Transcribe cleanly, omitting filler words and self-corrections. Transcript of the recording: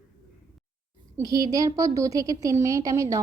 ঘি দেওয়ার পর 2 থেকে 3 মিনিট আমি দম।